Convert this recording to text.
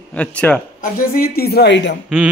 अच्छा। अब जैसे ये तीसरा आइटम।